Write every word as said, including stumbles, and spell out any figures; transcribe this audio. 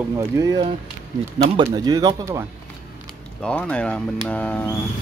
Ở dưới nấm bệnh ở dưới gốc đó các bạn. Đó, này là mình.